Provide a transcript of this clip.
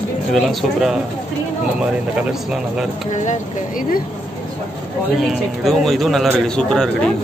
இதெல்லாம் சூப்பராக இந்த மாதிரி இந்த கலர்ஸ்லாம் நல்லா இருக்கு. நல்லா இருக்கு. இது இதுவும் நல்லா இருக்குடி, சூப்பராக இருக்குடி.